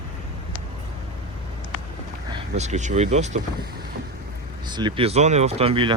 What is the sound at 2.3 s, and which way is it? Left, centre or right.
Speech, right.